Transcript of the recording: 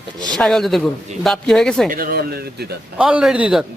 শাহিওয়াল জাতের গরু। দাঁত কি হয়ে গেছে? এটার অলরেডি দুই দাঁত। অলরেডি দুই দাঁত।